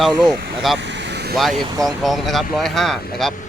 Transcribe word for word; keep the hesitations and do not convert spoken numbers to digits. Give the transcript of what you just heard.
จ้าโลกนะครับ วาย เอ็ม กองทองนะครับ ร้อยห้า นะครับ